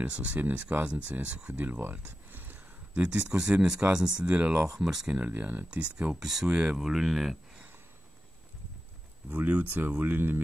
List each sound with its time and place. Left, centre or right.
0.0 s speech: right
0.4 s speech: right
0.8 s speech: right
1.5 s speech: right
1.8 s speech: right
2.3 s a sound: right
2.9 s speech: right
4.2 s speech: right
4.6 s speech: centre
5.2 s speech: right
6.1 s speech: centre
9.3 s speech: right